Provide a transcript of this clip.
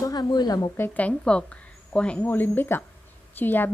Số 20 là một cây cán vợt của hãng Olympic ạ. Chiều dài.